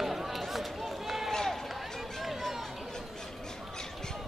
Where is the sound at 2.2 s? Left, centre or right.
Centre.